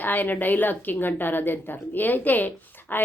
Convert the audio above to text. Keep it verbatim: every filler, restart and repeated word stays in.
ఆయన dialogue king అంటారు, అది అంటారు. అయితే.